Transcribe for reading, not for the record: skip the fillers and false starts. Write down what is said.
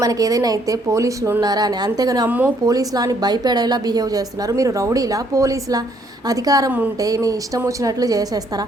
మనకి ఏదైనా అయితే పోలీసులు ఉన్నారా అని, అంతేగాని అమ్మో పోలీసులా అని భయపడేలా బిహేవ్ చేస్తున్నారు. మీరు రౌడీలా పోలీసులా? అధికారం ఉంటే మీ ఇష్టం వచ్చినట్లు చేసేస్తారా?